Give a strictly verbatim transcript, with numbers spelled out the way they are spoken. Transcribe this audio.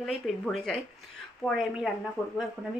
গেলেই পেট ভরে যায়। পরে আমি রান্না করব, এখন আমি।